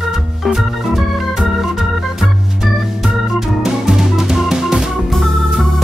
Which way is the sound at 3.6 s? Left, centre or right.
Centre.